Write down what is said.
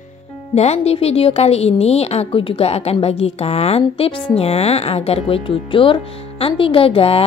Dan di video kali ini aku juga akan bagikan tipsnya agar kue cucur anti gagal.